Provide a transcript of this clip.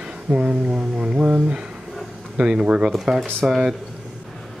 1, 1, 1, 1. No need to worry about the back side.